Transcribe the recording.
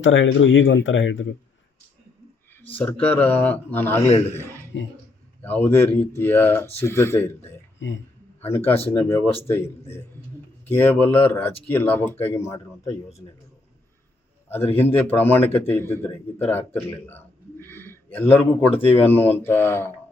ಥರ ಹೇಳಿದರು, ಈಗ ಒಂಥರ ಹೇಳಿದ್ರು. ಸರ್ಕಾರ, ನಾನು ಆಗಲೇ ಹೇಳಿದೆ, ಯಾವುದೇ ರೀತಿಯ ಸಿದ್ಧತೆ ಇಲ್ಲದೆ, ಹಣಕಾಸಿನ ವ್ಯವಸ್ಥೆ ಇಲ್ಲದೆ, ಕೇವಲ ರಾಜಕೀಯ ಲಾಭಕ್ಕಾಗಿ ಮಾಡಿರುವಂಥ ಯೋಜನೆಗಳು. ಅದ್ರ ಹಿಂದೆ ಪ್ರಾಮಾಣಿಕತೆ ಇದ್ದಿದ್ದರೆ ಈ ಥರ ಆಗ್ತಿರಲಿಲ್ಲ. ಎಲ್ಲರಿಗೂ ಕೊಡ್ತೀವಿ ಅನ್ನುವಂಥ.